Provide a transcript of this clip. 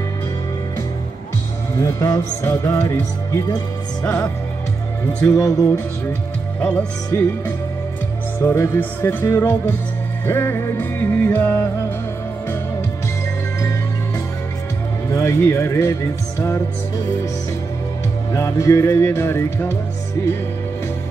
ნეტავ სად არის კიდევ ცა უძილო ლურჯი ქალასი, სწორედ ისეთი როგორც შენია. ნაიარევით სარცვლის ნანგრევი ნარიკალასი.